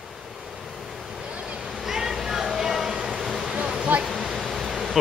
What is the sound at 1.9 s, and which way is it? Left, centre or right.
Music, centre.